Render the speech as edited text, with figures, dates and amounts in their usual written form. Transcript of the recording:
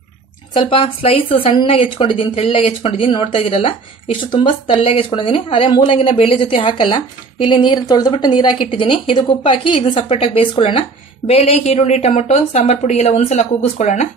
ಸ್ವಲ್ಪ ಸ್ಲೈಸ್ ಸಣ್ಣಗೆ ಹೆಚ್ಕೊಂಡಿದ್ದೀನಿ, ತೆಳ್ಳಗೆ ಹೆಚ್ಕೊಂಡಿದ್ದೀನಿ. ನೋಡ್ತಾ ಇದ್ದೀರಲ್ಲ, ಇಷ್ಟು ತುಂಬ ತೆಳ್ಳಗೆ ಹೆಚ್ಕೊಂಡಿದ್ದೀನಿ. ಅದೇ ಮೂಲಂಗಿನ ಬೇಳೆ ಜೊತೆ ಹಾಕಲ್ಲ. ಇಲ್ಲಿ ನೀರು ತೊಳೆದುಬಿಟ್ಟು ನೀರು ಹಾಕಿಟ್ಟಿದ್ದೀನಿ. ಇದಕ್ಕೆ ಉಪ್ಪು ಹಾಕಿ ಇದನ್ನ ಸಪ್ರೇಟಾಗಿ ಬೇಯಿಸ್ಕೊಳ್ಳೋಣ. ಬೇಳೆ, ಈರುಳ್ಳಿ, ಟೊಮೊಟೊ, ಸಾಂಬಾರ್ ಪುಡಿ ಎಲ್ಲ ಒಂದ್ಸಲ ಕೂಗಿಸ್ಕೊಳ್ಳೋಣ.